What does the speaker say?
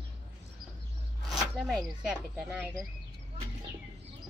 หน่อไม้นี่แซ่บเป็นตาหน่ายเด้อ